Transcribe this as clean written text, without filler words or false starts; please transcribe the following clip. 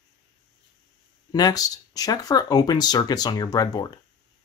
Next, check for open circuits on your breadboard.